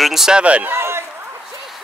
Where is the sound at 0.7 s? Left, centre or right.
Right.